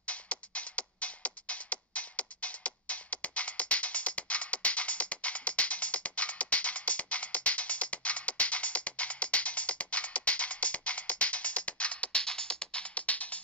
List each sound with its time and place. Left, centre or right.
0.0 s music: left